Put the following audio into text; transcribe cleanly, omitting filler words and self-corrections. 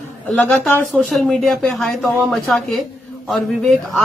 लगातार social media पे हाय तौबा मचा के और विवेक।